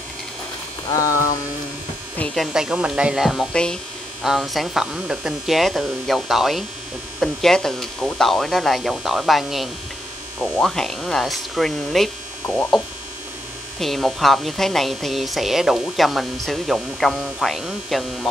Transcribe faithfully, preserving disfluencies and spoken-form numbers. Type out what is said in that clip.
Uh, thì trên tay của mình đây là một cái uh, sản phẩm được tinh chế từ dầu tỏi, được tinh chế từ củ tỏi, đó là dầu tỏi ba ngàn của hãng là Greenleaf của Úc. Thì một hộp như thế này thì sẽ đủ cho mình sử dụng trong khoảng chừng một.